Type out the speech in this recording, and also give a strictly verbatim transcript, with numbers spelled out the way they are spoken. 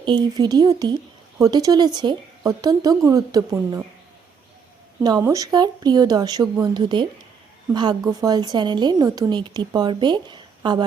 এই ভিডিওটি হতে চলেছে অত্যন্ত গুরুত্বপূর্ণ। নমস্কার প্রিয় দর্শক বন্ধুদের, ভাগ্যফল চ্যানেলের নতুন একটি পর্বে আবার।